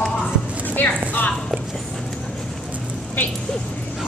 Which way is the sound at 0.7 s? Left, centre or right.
Left.